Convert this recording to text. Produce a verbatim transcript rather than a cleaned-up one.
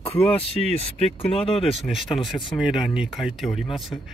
詳しいスペックなどはですね、下の説明欄に書いております。